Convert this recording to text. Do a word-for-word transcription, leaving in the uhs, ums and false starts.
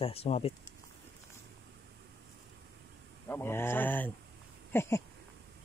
Sumabit. Yan.